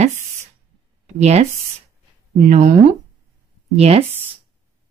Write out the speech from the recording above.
Yes, yes, no, yes.